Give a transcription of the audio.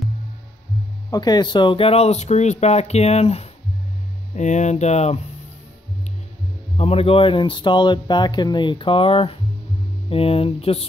Okay, so got all the screws back in, and I'm going to go ahead and install it back in the car and just